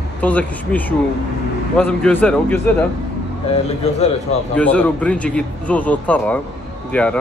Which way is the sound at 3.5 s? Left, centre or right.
Left.